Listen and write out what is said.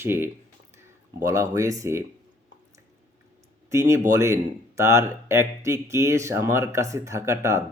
বলা হয়েছে, তিনি বলেন, তার একটি কেশ আমার কাছে থাকাটা।